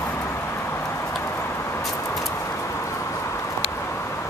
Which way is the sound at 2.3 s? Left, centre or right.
Left.